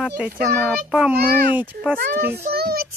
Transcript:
Тебе надо помыть, постричь.